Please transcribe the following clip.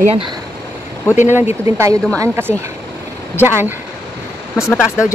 Ayan. Buti na lang dito din tayo dumaan kasi dyan, mas mataas daw.